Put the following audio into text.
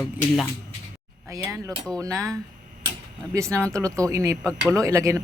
Yun lang. Ayan, luto na. Mabilis naman ito lutuin eh. Pagkulo, ilagay na.